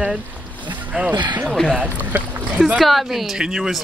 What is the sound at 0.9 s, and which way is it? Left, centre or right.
Speech, right.